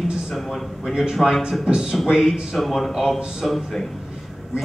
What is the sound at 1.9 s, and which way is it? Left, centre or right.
A man's voice, centre.